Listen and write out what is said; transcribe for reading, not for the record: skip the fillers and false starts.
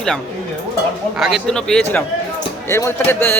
আগের দিনও পেয়েছিলাম। এর মধ্যে থেকে।